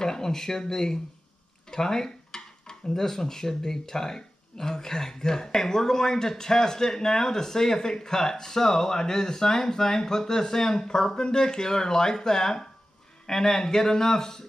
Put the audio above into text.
That one should be tight, and this one should be tight. Okay, good. Okay, we're going to test it now to see if it cuts. So I do the same thing, put this in perpendicular like that, and then get enough.